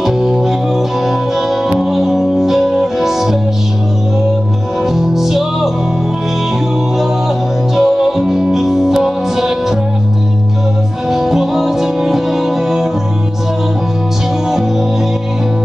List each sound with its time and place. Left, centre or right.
0.0 s music: centre
1.7 s music: centre
4.8 s music: centre
7.7 s music: centre
11.1 s music: centre